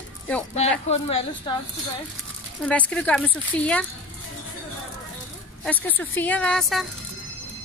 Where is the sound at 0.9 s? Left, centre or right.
Centre.